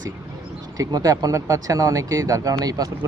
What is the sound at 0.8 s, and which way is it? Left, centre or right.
Speech, right.